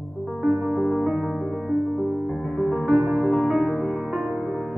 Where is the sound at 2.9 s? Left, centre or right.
Right.